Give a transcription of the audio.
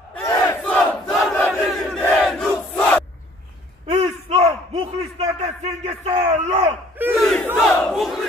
Ehson zarba bergin men Islom muxlislardan senga salom. Islom.